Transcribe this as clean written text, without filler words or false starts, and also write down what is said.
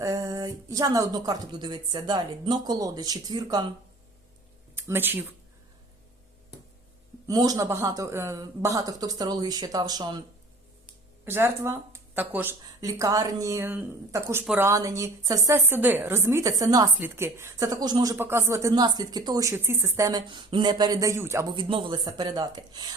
Я на одну карту буду дивитися. Далі. Дно колоди, четвірка мечів. Можна багато хто в астрології вважав, що жертва, також лікарні, також поранені. Це все сюди, розумієте, це наслідки. Це також може показувати наслідки того, що ці системи не передають або відмовилися передати.